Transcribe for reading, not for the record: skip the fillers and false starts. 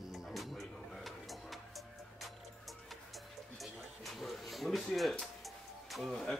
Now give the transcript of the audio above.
I was waiting on that. I ain't gonna lie. Let me see that.